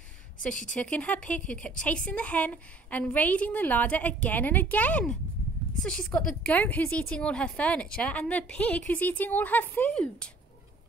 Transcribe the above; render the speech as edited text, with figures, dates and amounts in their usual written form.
So she took in her pig, who kept chasing the hen and raiding the larder again and again. So she's got the goat who's eating all her furniture and the pig who's eating all her food.